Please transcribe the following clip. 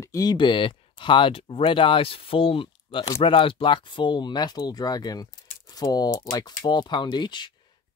eBay had Red Eyes Black Full Metal Dragon for like £4 each.